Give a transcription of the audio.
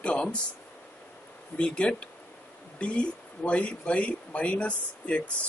Terms, we get dy by minus x.